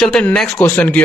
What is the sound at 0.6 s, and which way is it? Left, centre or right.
Speech, left.